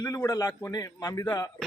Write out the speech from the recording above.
ఇల్లులు కూడా లాక్కొని మా మీద.